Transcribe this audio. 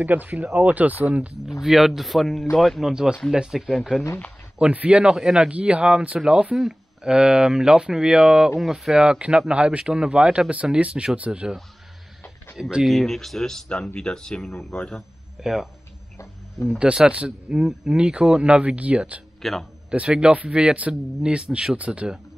Ganz viele Autos und wir von Leuten und sowas belästigt werden könnten. Und wir noch Energie haben zu laufen, laufen wir ungefähr knapp eine halbe Stunde weiter bis zur nächsten Schutzhütte. Und wenn die nichts ist, dann wieder 10 Minuten weiter. Ja. Das hat Nico navigiert. Genau. Deswegen laufen wir jetzt zur nächsten Schutzhütte.